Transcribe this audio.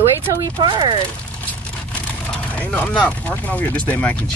Wait till we park. Ain't no, I'm not parking over here. This day mac and cheese.